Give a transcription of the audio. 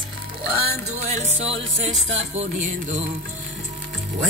Cuando el sol se está poniendo.